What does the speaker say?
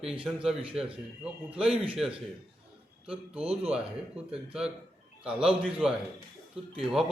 पेन्शनचा विषय असेल किंवा कुठलाही विषय असेल, तर तो जो आहे तो त्यांचा कालावधी जो आहे तो तेव्हा.